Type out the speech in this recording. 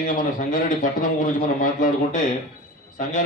మన సంగారెడ్డి పట్టణం గురించి మనం మాట్లాడుకుంటే.